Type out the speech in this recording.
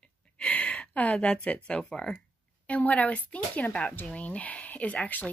That's it so far. And what I was thinking about doing is actually